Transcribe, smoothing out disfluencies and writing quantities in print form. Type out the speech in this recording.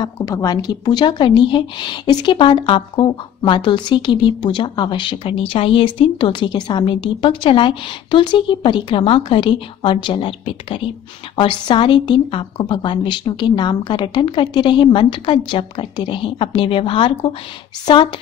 आपको भगवान की पूजा करनी है। इसके बाद आपको माँ तुलसी की भी पूजा अवश्य करनी चाहिए। इस दिन तुलसी के सामने दीपक जलाएं, तुलसी की परिक्रमा करें और जल अर्पित करें। और सारे दिन आपको भगवान विष्णु के नाम का रटन करते रहें, मंत्र का जप करते रहें। अपने व्यवहार को सात्विक।